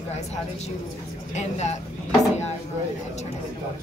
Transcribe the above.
Guys, how did you end that UCI run and turn it into one?